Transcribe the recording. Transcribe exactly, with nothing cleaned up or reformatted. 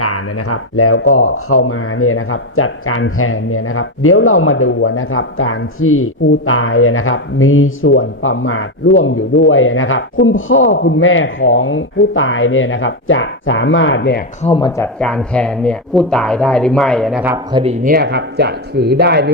การนะครับ แล้วก็เข้ามาเนี่ยนะครับจัดการแทนเนี่ยนะครับ เดี๋ยวเรามาดูนะครับการที่ผู้ตายนะครับมีส่วนประมาทร่วมอยู่ด้วยนะครับ คุณพ่อคุณแม่ของผู้ตายเนี่ยนะครับจะสามารถเนี่ยเข้ามาจัดการแทนเนี่ยผู้ตายได้หรือไม่นะครับ คดีเนี้ครับจะถือได้หรือ